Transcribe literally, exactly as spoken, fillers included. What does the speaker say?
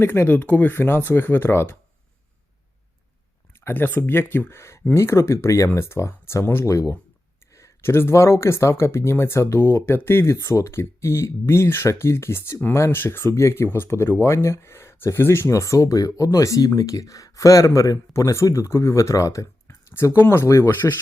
Виникне додаткових фінансових витрат. А для суб'єктів мікропідприємництва це можливо. Через два роки ставка підніметься до п'яти відсотків і більша кількість менших суб'єктів господарювання, це фізичні особи, одноосібники, фермери, понесуть додаткові витрати. Цілком можливо, що